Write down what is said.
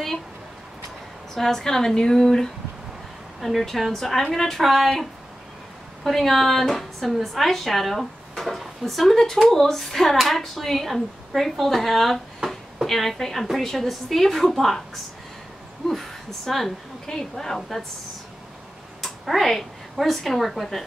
So it has kind of a nude undertone. So I'm gonna try putting on some of this eyeshadow with some of the tools that I actually am grateful to have. And I'm pretty sure this is the April box. Oof, the sun. Okay, wow, that's all right. We're just gonna work with it.